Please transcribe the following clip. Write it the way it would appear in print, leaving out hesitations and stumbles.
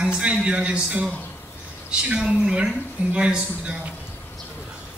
간사이 대학에서 신학문을 공부하였습니다.